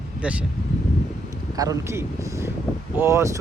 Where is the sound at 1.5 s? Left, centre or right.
Centre.